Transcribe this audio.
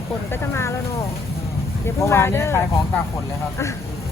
ฝนก็จะมาแล้วเนาะเดี๋ยว เมื่อวานนี้ เพิ่งมาเด้อ ขายของตากฝนเลยครับ